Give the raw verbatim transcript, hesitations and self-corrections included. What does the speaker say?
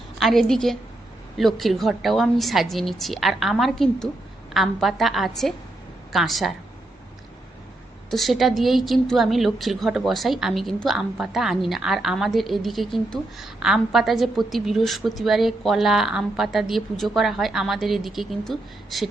আর এদিকে লক্ষ্মীর ঘরটাও আমি সাজিয়ে নিচ্ছি। আর আমার কিন্তু আম পাতা আছে কাঁসার, তো সেটা দিয়েই কিন্তু আমি লক্ষ্মীর ঘট বসাই, আমি কিন্তু আম পাতা আনি না। আর আমাদের এদিকে কিন্তু আম পাতা যে প্রতি বৃহস্পতিবারে কলা আম পাতা দিয়ে পুজো করা হয়, আমাদের এদিকে কিন্তু সেটা।